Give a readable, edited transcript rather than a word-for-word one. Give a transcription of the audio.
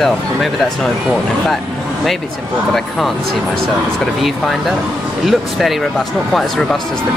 But maybe that's not important. In fact, maybe it's important that I can't see myself. It's got a viewfinder. It looks fairly robust, not quite as robust as the